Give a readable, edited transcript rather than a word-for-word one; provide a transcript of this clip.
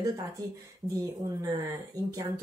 Dotati di un impianto.